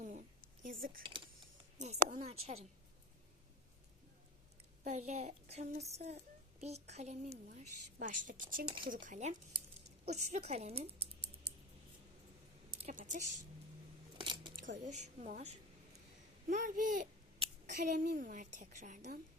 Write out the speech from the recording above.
Yazık. Neyse, onu açarım. Böyle kırmızı bir kalemim var. Başlık için kuru kalem. Uçlu kalemim. Kapatış. Koyuş. Mor. Mor bir kalemim var tekrardan.